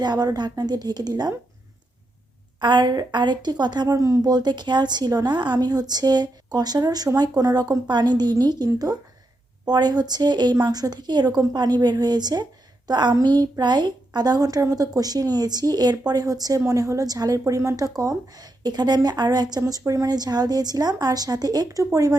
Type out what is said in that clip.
আবারও ঢাকনা দিয়ে ঢেকে দিলাম। আর আরেকটি কথা আমার বলতে খেয়াল ছিল না, আমি হচ্ছে কষানোর সময় কোনো রকম পানি দিইনি, কিন্তু পরে হচ্ছে এই মাংস থেকে এরকম পানি বের হয়েছে। তো আমি প্রায় আধা ঘন্টার মতো কষিয়ে নিয়েছি। এরপরে হচ্ছে মনে হলো ঝালের পরিমাণটা কম, এখানে আমি আরও 1 চামচ পরিমাণে ঝাল দিয়েছিলাম, আর সাথে একটু পরিমাণ।